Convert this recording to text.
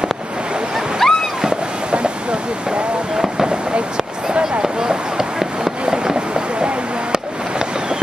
Un petit gorille vert, là. Hey, check ça là-bas. Il y a des bouteilles, là.